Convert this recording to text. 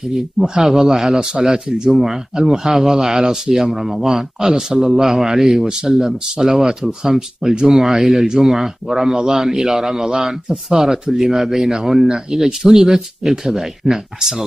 المحافظة على صلاة الجمعة، المحافظة على صيام رمضان. قال صلى الله عليه وسلم: الصلوات الخمس والجمعة إلى الجمعة ورمضان إلى رمضان كفارة لما بينهن إذا اجتنبت الكبائر. نعم. أحسن.